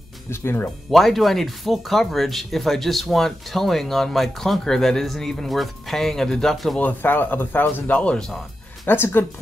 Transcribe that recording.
Just being real. Why do I need full coverage if I just want towing on my clunker that isn't even worth paying a deductible of $1,000 on? That's a good point.